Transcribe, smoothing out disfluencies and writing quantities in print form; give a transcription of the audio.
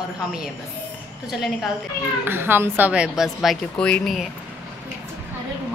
और हम ही है बस। तो चले निकालते हम सब है बस, बाकी कोई नहीं है।